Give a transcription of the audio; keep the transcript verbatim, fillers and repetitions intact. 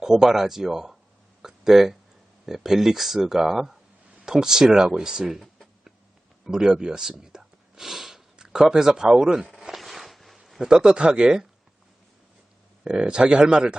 고발하지요. 그때 벨릭스가 통치를 하고 있을 무렵이었습니다. 그 앞에서 바울은 떳떳하게 자기 할 말을 다.